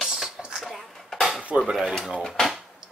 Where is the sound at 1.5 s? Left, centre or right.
Right.